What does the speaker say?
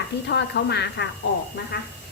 ที่ทอดเขามาค่ะออกนะคะ